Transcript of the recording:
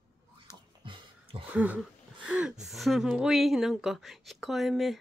すごいなんか控えめ。